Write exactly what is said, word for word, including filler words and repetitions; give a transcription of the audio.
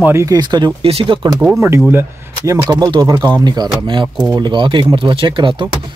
आ रही है कि इसका जो एसी का कंट्रोल मॉड्यूल है ये मुकम्मल तौर पर काम नहीं कर रहा। मैं आपको लगा के एक मरतबा चेक कराता हूँ।